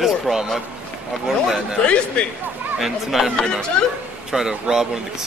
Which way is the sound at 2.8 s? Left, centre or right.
Centre.